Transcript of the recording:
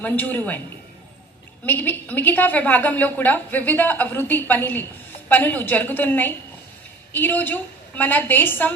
మంజూరు అయింది. మిగతా విభాగంలో కూడా వివిధ అభివృద్ధి పనులు జరుగుతున్నాయి. ఈరోజు మన దేశం.